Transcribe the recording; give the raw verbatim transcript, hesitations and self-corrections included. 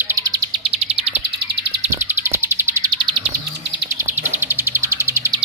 (no speech)